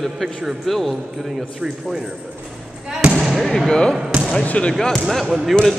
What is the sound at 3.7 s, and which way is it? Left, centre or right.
Speech, centre.